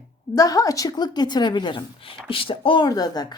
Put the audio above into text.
Daha açıklık getirebilirim. İşte orada da.